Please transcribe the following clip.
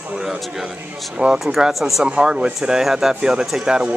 Pulled it out together. So. Well, congrats on some hardwood today. How'd that feel to take that award?